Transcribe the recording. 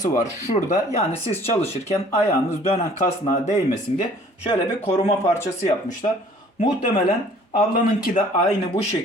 Var şurada. Yani siz çalışırken ayağınız dönen kasnağa değmesin diye şöyle bir koruma parçası yapmışlar. Muhtemelen ablanınki de aynı bu şekilde.